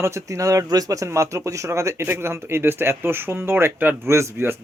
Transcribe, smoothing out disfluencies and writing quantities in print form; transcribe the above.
হচ্ছে 3000 ড্রেস পাচ্ছেন মাত্র 2500 টাকাতে। এটা কিন্তু দেখুন তো, এই ড্রেসটা এত সুন্দর একটা ড্রেস ভিউয়ার্স।